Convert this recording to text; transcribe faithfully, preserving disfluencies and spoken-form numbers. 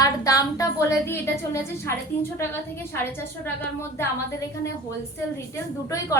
আর দামটা বলে দিই, এটা চলে যাচ্ছে সাড়ে তিনশো টাকা থেকে সাড়ে চারশো টাকার মধ্যে। আমাদের এখানে হোলসেল রিটেল দুটোই করা।